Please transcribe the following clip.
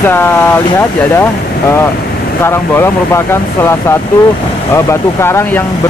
Kita lihat ya, ada Karangbolong merupakan salah satu batu karang yang